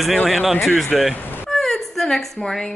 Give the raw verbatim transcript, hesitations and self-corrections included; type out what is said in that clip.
Disneyland on Tuesday. It's the next morning.